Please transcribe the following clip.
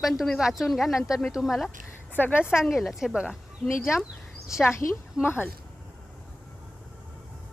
पण तुम्ही वाचून घ्या, नंतर मी तुम्हाला सगळं सांगेलच. हे बघा, निजाम शाही महल.